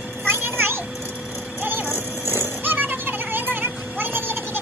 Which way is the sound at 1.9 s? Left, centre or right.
Right.